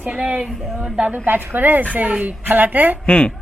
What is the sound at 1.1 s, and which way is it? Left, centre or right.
Speech, right.